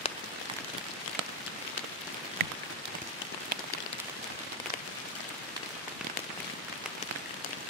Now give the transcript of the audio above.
(no speech)